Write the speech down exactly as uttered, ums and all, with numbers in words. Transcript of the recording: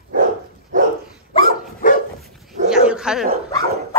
呀，又开始。